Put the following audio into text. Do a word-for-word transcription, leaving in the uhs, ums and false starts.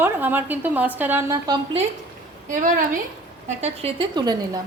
আমার কিন্তু মাছটা রান্না কমপ্লিট। এবার আমি একটা ট্রেতে তুলে নিলাম।